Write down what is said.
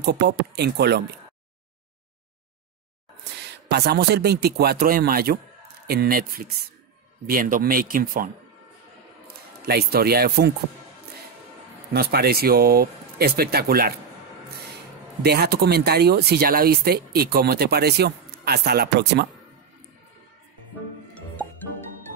Pop en Colombia. Pasamos el 24 de mayo en Netflix viendo Making Fun, la historia de Funko. Nos pareció espectacular. Deja tu comentario si ya la viste y cómo te pareció. Hasta la próxima.